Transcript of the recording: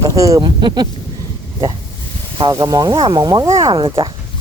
ก็เหิม จ้ะ เขาก็มองงามมองบ่งามเลยจ้ะ